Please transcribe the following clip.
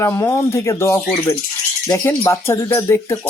মন থেকে দোয়া করবেন। দেখেন বাচ্চা দুইটা দেখতে।